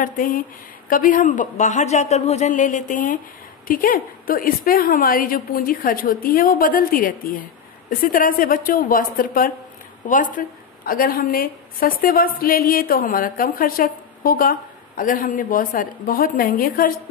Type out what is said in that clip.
करते हैं, कभी हम बाहर जाकर भोजन ले लेते हैं, ठीक है। तो इस पे हमारी जो पूंजी खर्च होती है वो बदलती रहती है। इसी तरह से बच्चों वस्त्र पर, वस्त्र अगर हमने सस्ते वस्त्र ले लिए तो हमारा कम खर्चा होगा, अगर हमने बहुत महंगे